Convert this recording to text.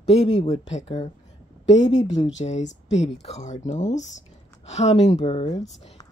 Baby woodpecker, baby blue jays, baby cardinals, hummingbirds.